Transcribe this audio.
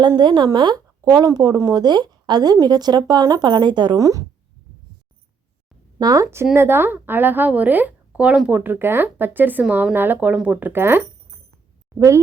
கலந்து நம்ம கோலம் போடும்போது அது மிகச்சிறப்பான பலனை தரும். நான் சின்னதாக அழகாக ஒரு கோலம் போட்டிருக்கேன். பச்சரிசி மாவுனால் கோலம் போட்டிருக்கேன்.